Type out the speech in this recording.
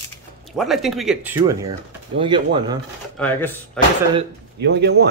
Why did I think we get two in here? You only get one, huh? All right, I guess you only get one.